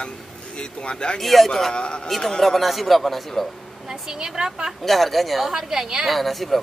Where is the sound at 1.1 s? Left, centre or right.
Centre.